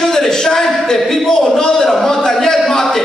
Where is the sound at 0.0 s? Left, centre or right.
Centre.